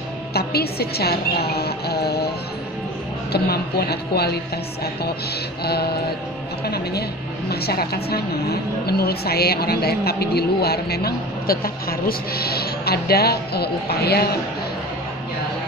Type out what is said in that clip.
Tapi secara kemampuan atau kualitas atau apa namanya masyarakat sana, menurut saya yang orang Dayak tapi di luar memang tetap harus ada upaya.